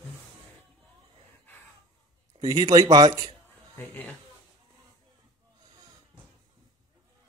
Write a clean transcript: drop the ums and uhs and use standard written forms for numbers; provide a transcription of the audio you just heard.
Put your headlight back. Right there.